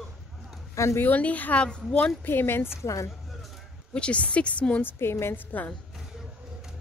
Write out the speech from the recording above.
And we only have one payment plan, which is 6 months payment plan.